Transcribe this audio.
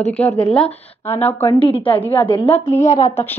ಅದಕ್ಕೆ ಅವ್ರದ್ದೆಲ್ಲ ನಾವು ಕಂಡು ಹಿಡಿತಾ ಇದ್ದೀವಿ. ಅದೆಲ್ಲ ಕ್ಲಿಯರ್ ಆದ ತಕ್ಷಣ.